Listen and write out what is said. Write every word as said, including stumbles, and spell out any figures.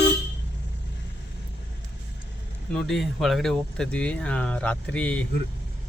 ನೋಡಿ, ಒಳಗಡೆ ಹೋಗ್ತಾ ಇದ್ವಿ. ಆ, ರಾತ್ರಿ.